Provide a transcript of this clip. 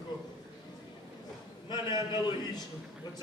У мене аналогічно. Оце.